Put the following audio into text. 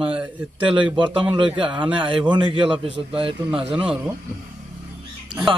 এতিয়ালৈকে বৰ্তমানলৈকে অহা নাই, আহিব নেকি অলপ পিছত বা এইটো নাজানো আৰু।